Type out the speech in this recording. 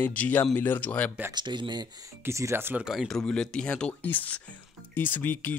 जिया Miller जो है back stage में किसी रेसलर का इंटरव्यू लेती हैं। तो इस वीक की।